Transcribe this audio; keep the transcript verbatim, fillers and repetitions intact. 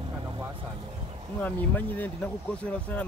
Kana khwasamile. Mwami, manyile ndi nakhukosela sana.